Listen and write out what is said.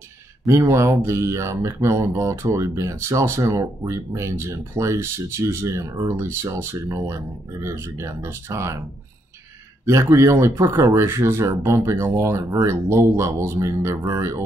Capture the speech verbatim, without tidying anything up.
Meanwhile, the uh, McMillan Volatility Band sell signal remains in place. It's usually an early sell signal, and it is again this time. The equity-only put call ratios are bumping along at very low levels, meaning they're very